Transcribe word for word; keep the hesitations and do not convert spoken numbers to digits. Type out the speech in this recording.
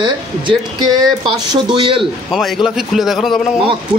Z কে পাঁচশো দুই এল। মামা, এগুলা কি খুলে দেখানো যাবে না মামা? মামা।